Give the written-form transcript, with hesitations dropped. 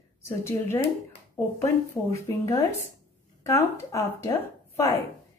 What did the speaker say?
So children, open 4 fingers, count after 5.